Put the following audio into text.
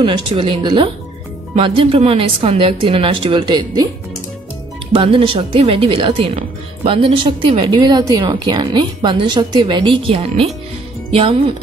න්‍යෂ්ටි වල ඉඳලා මධ්‍යම ප්‍රමාණයේ ස්කන්ධයක් තියෙන න්‍යෂ්ටි වලට එද්දි බන්ධන ශක්තිය වැඩි වෙලා තියෙනවා. බන්ධන ශක්තිය වැඩි වෙලා තියෙනවා කියන්නේ, බන්ධන ශක්තිය වැඩි කියන්නේ යම්